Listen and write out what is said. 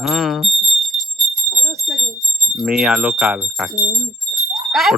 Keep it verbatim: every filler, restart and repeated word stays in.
हं. आलास कधी? मी आलो काल का. काय?